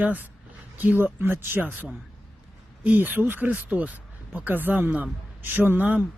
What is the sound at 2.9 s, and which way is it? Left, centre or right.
Speech, right.